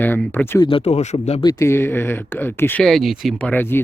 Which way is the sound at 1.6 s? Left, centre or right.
Left.